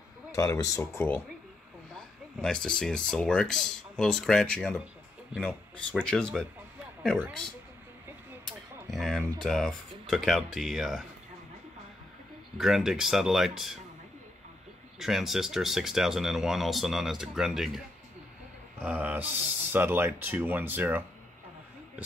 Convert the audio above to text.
Thought it was so cool. Nice to see it still works. A little scratchy on the, you know, switches, but it works. And took out the Grundig satellite transistor 6001, also known as the Grundig Satellite 210.